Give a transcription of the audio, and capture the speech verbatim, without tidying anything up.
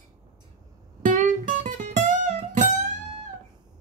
(no speech)